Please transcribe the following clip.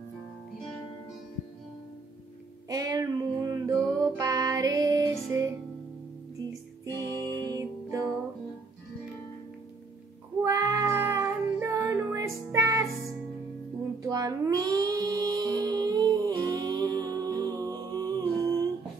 El mundo parece distinto cuando no estás junto a mí.